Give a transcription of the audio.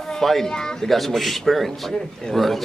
Fighting. They got so much experience. Right.